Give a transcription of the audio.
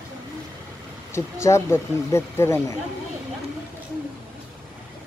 चुपचाप बैठते रहना।